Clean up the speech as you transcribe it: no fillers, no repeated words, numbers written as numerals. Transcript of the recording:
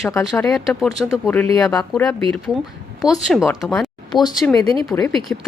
সকাল 8:30 পর্যন্ত পুরুলিয়া, বাঁকুড়া, বীরভূম, পশ্চিম বর্ধমান, পশ্চিম মেদিনীপুরে বিক্ষিপ্ত।